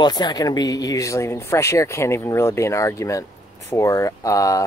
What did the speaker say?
Well, it's not going to be usually even fresh air can't even really be an argument for